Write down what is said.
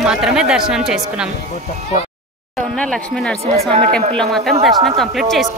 మాత్రమే దర్శనం చేసుకున్నాం. ఉన్న లక్ష్మీ నరసింహస్వామి టెంపుల్లో మాత్రం దర్శనం కంప్లీట్ చేసుకున్నాం.